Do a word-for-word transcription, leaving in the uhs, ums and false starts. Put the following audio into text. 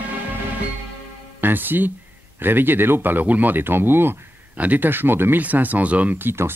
Ainsi, réveillé dès l'aube par le roulement des tambours, un détachement de mille cinq cents hommes quitte en